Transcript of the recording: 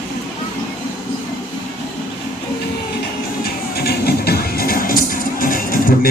പുണ്യ.